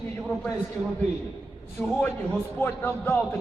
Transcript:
Європейській родині. Сьогодні Господь нам дав.